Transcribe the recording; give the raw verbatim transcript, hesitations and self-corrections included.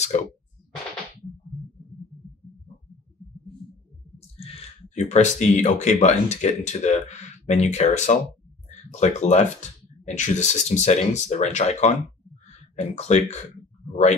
Scope. You press the OK button to get into the menu carousel. Click left and choose the system settings, the wrench icon, and click right.